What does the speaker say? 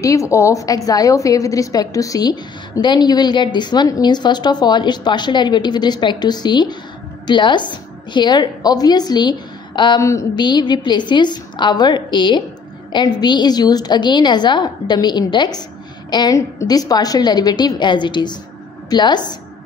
Of xi of A with respect to C, then you will get this one. Means first of all its partial derivative with respect to C plus here obviously B replaces our A and B is used again as a dummy index, and this partial derivative as it is, plus.